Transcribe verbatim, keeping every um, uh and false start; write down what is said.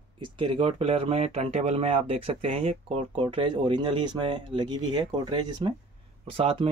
इसके record player में turn table में आप देख सकते हैं ये कोटरेज ओरिजिनल ही इसमें लगी हुई है कोटरेज इसमें, और साथ में।